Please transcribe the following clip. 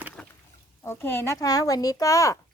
โอเคนะคะ วันนี้ก็